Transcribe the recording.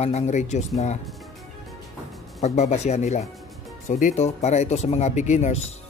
Ang radius na pagbabasihan nila. So dito, para ito sa mga beginners.